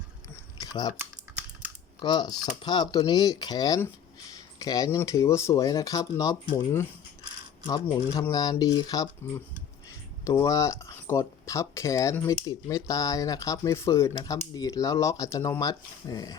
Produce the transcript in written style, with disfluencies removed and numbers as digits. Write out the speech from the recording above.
ครับ ก็สภาพตัวนี้แขนยังถือว่าสวยนะครับ knob หมุน knob หมุนทำงานดีครับ ตัวกดพับแขนไม่ติดไม่ตายนะครับ ไม่ฝืดนะครับ ดีดแล้วล็อกอัตโนมัติ